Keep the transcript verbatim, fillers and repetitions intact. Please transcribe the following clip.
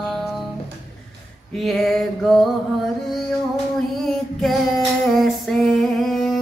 ये गौहर यूं ही कैसे।